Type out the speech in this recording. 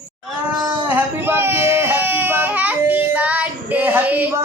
Happy birthday, happy birthday, happy birthday. Happy.